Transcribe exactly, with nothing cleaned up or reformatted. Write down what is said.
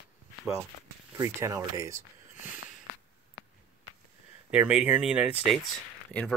Well, three ten-hour days. They are made here in the United States, in